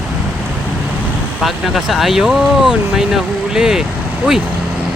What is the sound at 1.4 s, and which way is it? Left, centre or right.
Speech, centre.